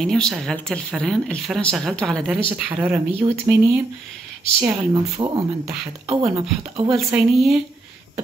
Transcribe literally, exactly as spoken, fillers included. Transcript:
وشغلت الفرن، الفرن شغلته على درجة حرارة مية وثمانين، شاعل من فوق ومن تحت. أول ما بحط أول صينية.